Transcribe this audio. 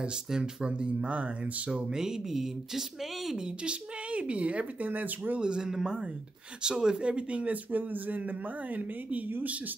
Stemmed from the mind. So maybe, just maybe, just maybe, everything that's real is in the mind. So if everything that's real is in the mind, maybe you should